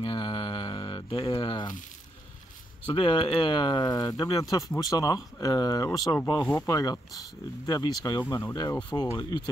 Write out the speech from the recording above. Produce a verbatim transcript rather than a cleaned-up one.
Det er Så det er Det blir en tøff motstander. Og så bare håper jeg at det vi skal jobbe med nå, det er å få.